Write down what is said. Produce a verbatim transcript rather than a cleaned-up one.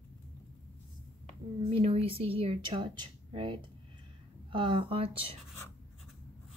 You know, you see here church, right? Uh, arch.